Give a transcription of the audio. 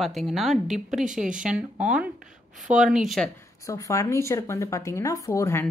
பார்த்தீங்கன்னா depreciation on furniture. So ஃபர்னிச்சருக்கு வந்து பார்த்தீங்கன்னா 400.